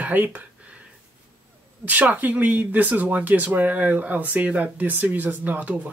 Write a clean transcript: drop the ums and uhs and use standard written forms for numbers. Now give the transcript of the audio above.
Hype. Shockingly, this is one case where I'll say that this series is not over.